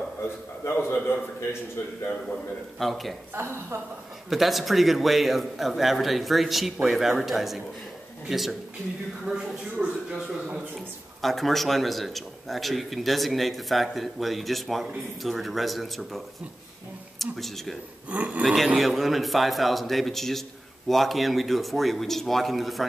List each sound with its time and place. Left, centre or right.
0.7 s a man's voice: left
2.8 s a man's voice: centre
3.3 s a woman's voice: right
4.3 s a man's voice: centre
9.8 s a woman's voice: right
10.1 s a man's voice: centre
11.1 s a man's voice: centre
17.2 s a man's voice: centre
18.1 s speech: right
18.4 s a man's voice: centre